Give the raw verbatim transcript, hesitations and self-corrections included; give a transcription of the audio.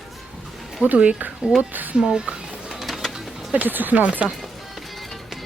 Woodwick, Wood Smoke. Będzie cuchnąca.